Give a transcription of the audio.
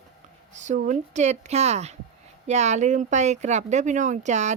07 ค่ะ อย่าลืมไปกลับเด้อพี่น้องจ๋า